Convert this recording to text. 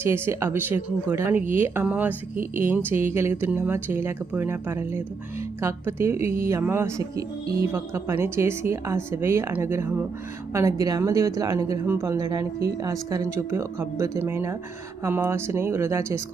చేసే అభిషేకం కూడా మనం ఏ అమావాస్యకి ఏం చేయగలుగుతున్నామా చేయలేకపోయినా పర్వాలేదు. కాకపోతే ఈ అమావాస్యకి ఈ ఒక్క పని చేసి ఆ శివయ్య అనుగ్రహము, మన గ్రామ దేవతల అనుగ్రహం పొందడానికి ఆస్కారం చూపే ఒక అద్భుతమైన అమావాస్యని వృధా చేసుకో.